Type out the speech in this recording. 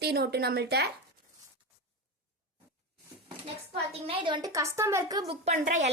Note நம்மள்ட்ட. Next பார்த்தீங்கன்னா இது வந்துட்டு கஸ்டமருக்கு புக் பண்ணுற.